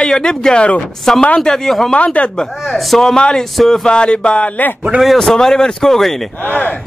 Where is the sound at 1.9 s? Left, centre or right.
Left.